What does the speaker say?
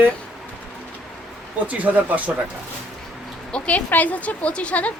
25,500 টাকা। ওকে, প্রাইস হচ্ছে 25,000।